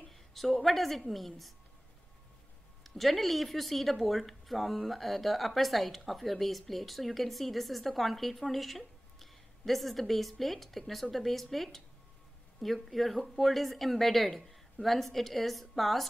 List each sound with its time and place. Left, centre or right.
0.1 s a woman's voice: centre
2.8 s speech: centre